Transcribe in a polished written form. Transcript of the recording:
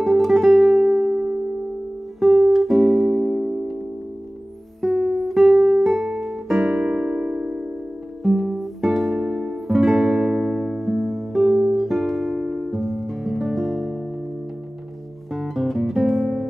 (no speech)